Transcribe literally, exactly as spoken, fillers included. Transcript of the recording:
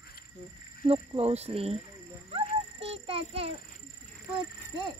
Look closely. Tita, put this.